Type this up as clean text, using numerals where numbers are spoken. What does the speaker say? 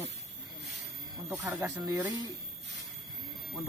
Untuk harga sendiri.